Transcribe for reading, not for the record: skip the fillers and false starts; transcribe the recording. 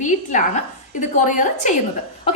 വീട്ടിലാണ് ഇത് കൊറിയർ ചെയ്യുന്നത്. ഓക്കെ.